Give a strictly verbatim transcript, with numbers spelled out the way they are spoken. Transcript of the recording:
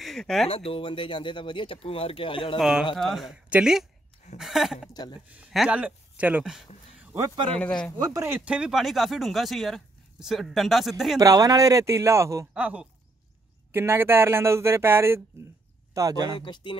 ہے نا، دو بندے جاندے تاں ودھیا چپو مار کے آ جانا۔ ہاں۔ چلیے؟ چل۔ ہیں؟ چل۔ چلو۔ اوئے پر اوئے پر ایتھے وی پانی کافی ڈونگھا سی یار، س- ڈنڈا سدھا ہی اندر۔ بھراوا، نالے ریتیلا اوہ۔ آہو۔ کنا کو تیر لیندا توں؟ تیرے پیر تاج جانا۔ اوئے کشتی۔